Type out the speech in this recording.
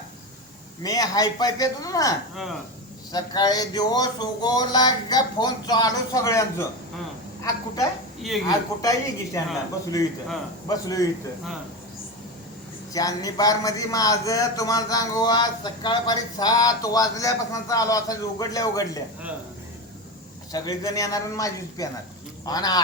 मी हायपाय पेत होतो ना. सकाळी दिवस उगवला का फोन चालू सगळ्यांचं. आ कुठं आहे? ये घे. आ कुठं आहे की त्यांना बसलो इथं. बसलो इथं. चांदणी बार मध्ये माझं तुम्हाला सांगू, आज सकाळपारी 7 वाजल्यापासून चालू असायचं, उघडल्या उघडल्या. सगळेजण येणार आणि माझीच पेणार आणि.